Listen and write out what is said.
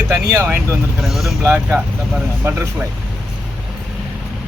தனியாக வாங்கிட்டு வந்திருக்கிறேன், வெறும் பிளாக்காக. இதை பாருங்கள், பட்டர்ஃப்ளை.